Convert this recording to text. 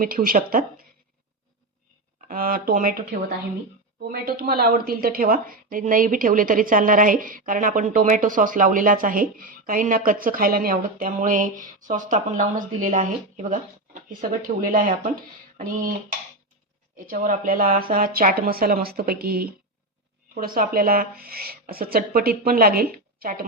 ठेवू शकतात. टोमॅटो ठेवत आहे मी. टोमॅटो तुम्हाला आवडतील तर ठेवा, नाही नाही बी ठेवले तरी चालणार आहे, कारण आपण टोमॅटो सॉस लावलेलाच आहे. काहींना कच्चं खायला नाही आवडत, त्यामुळे सॉस तर आपण लावूनच दिलेला आहे. हे बघा, हे सगळं ठेवलेलं आहे आपण. आणि याच्यावर आपल्याला असा चाट मसाला मस्तपैकी थोडंसं आपल्याला असं चटपटीत पण लागेल चाट.